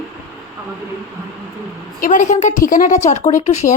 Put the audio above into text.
আমাদের এই ভানুমতি। এবার এখানকার ঠিকানাটা চট করে একটু শেয়ার।